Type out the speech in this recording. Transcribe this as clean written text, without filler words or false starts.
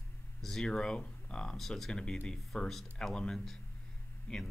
0, so it's going to be the first element in